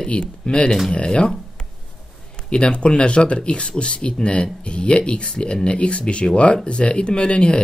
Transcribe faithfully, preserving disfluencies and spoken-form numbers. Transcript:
ما لا نهاية. إذا قلنا جذر x أس اثنان هي x لأن x بجوار زائد ما لا نهاية.